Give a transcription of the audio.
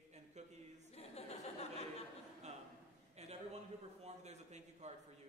and cookies, and there's Kool-Aid. And everyone who performed, there's a thank you card for you.